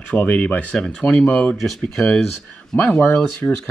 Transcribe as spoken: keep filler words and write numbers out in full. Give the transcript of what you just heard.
twelve eighty by seven twenty mode, just because my wireless here is